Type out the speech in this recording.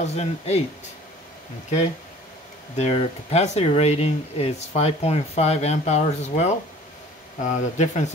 2008. Okay, their capacity rating is 5.5 amp hours as well. The difference